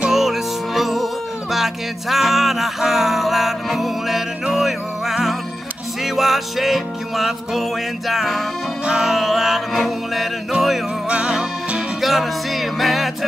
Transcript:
Rolling slow, back in town, I howl at the moon, let her know you're around. See what's shaking, what's going down. Howl at the moon, let her know you're around. You're gonna see a man.